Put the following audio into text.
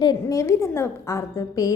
നെവിൻ എന്ന പേര്.